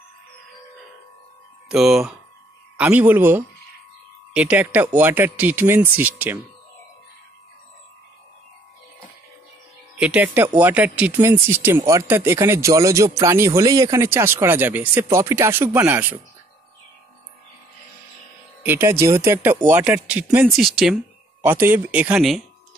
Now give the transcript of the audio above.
তো আমি বলবো এটা একটা water treatment system. এটা একটা water treatment system, অর্থাৎ এখানে জলজ প্রাণী হলেই এখানে চাষ করা যাবে, সে প্রফিট আসুক বা না আসুক। এটা যেহেতু একটা water treatment system, অতএব এখানে